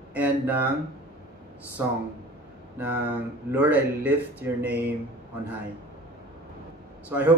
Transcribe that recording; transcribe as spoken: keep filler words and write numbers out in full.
End ng song ng Lord, I Lift Your Name on High. So I hope